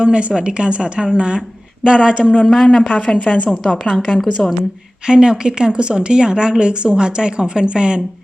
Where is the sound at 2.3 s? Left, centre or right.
Centre.